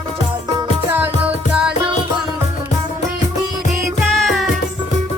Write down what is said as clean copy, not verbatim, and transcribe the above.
চলো চলো চলো বন্ধু, ঘুরে ফিরে যাই।